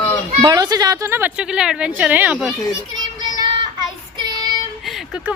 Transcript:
बड़ों से जाते हो ना, बच्चों के लिए एडवेंचर है यहाँ पर। आइसक्रीम ले लो, आइसक्रीम। कुकू।